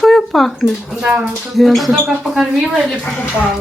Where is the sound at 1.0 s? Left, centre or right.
Right.